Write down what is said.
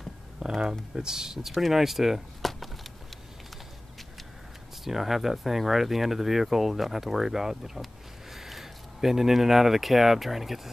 It's pretty nice to, you know, have that thing right at the end of the vehicle. Don't have to worry about, you know, bending in and out of the cab trying to get the